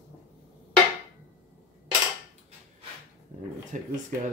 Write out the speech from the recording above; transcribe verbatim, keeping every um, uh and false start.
And we'll take this guy.